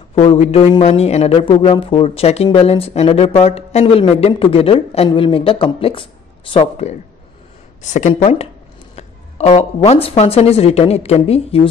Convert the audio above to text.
For withdrawing money, another program for checking balance, another part, and we'll make them together and we'll make the complex software. Second point, once function is written, it can be used.